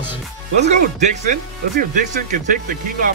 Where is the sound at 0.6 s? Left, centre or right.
Centre.